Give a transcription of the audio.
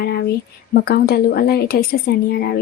တာတွေမကောင်းတတ်လို့အလိုက်အထိုက်ဆက်ဆံနေရတာတွေ။